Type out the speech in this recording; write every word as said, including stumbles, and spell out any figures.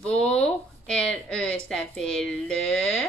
Vo, L E, ça fait le.